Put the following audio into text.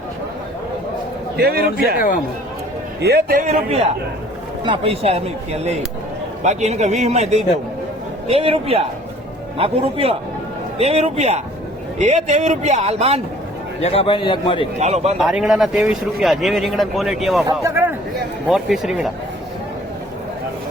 23 રૂપિયા. એ 23 રૂપિયા ના પૈસા અમે કે લઈ, બાકી એને કે 20 માં દઈ દઉં. 23 રૂપિયા નાખું રૂપિયો. 23 રૂપિયા, એ 23 રૂપિયા. હાલ બાંધ. જગાભાઈ ની મારી. ચાલો બંધ. આ રીંગણાના 23 રૂપિયા. જેવી રીંગણાની ક્વોલિટી એવા ભાવ. મોર પીસ રીંગણા.